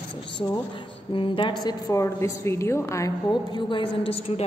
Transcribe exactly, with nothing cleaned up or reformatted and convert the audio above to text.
So mm, that's it for this video. I hope you guys understood.